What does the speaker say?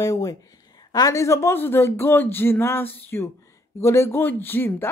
Well well. And e suppose to dey go gymnasium. E go dey go gym.